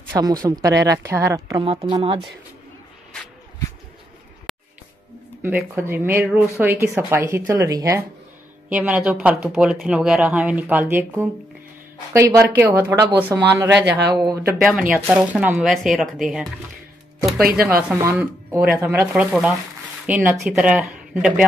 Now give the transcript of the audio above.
अच्छा मौसम करे रखा है परमात्मा ने आज। देखो जी, मेरी रसोई की सफाई ही चल रही है। ये मैंने जो फालतू पॉलीथीन वगैरह है वे निकाल दिए। क्यों कई बार क्या हुआ, थोड़ा बहुत सामान रह जा, वो डब्बा में नहीं आता, उसने हम वैसे ही रख दे हैं। तो कई जगह सामान हो रहा था मेरा थोड़ा थोड़ा, इन अच्छी तरह डब्बा।